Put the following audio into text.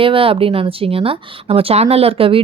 தேவை அப்படின்னு நினச்சிங்கன்னா நம்ம சேனலில் இருக்க.